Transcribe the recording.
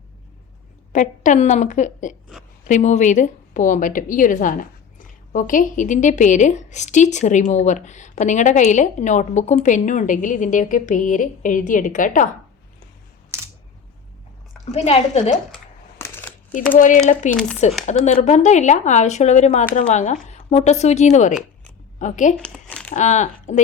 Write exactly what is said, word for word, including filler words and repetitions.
പെട്ടെന്ന് നമുക്ക് റിമൂവ് ചെയ്ത് പോകാൻ പറ്റും ഈ ഒരു സാധനം. ഓക്കെ, ഇതിന്റെ പേര് സ്റ്റിച്ച് റിമൂവർ. അപ്പം നിങ്ങളുടെ കയ്യിൽ നോട്ട്ബുക്കും പെന്നും ഉണ്ടെങ്കിൽ ഇതിന്റെയൊക്കെ പേര് എഴുതിയെടുക്കുക കേട്ടോ. പിന്നെ അടുത്തത് ഇതുപോലെയുള്ള പിൻസ്. അത് നിർബന്ധമില്ല, ആവശ്യമുള്ളവർ മാത്രം വാങ്ങാം. മുട്ടസൂചി എന്ന് പറയും. ഓക്കെ.